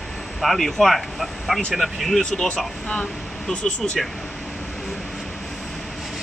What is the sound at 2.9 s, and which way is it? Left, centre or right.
Speech, left.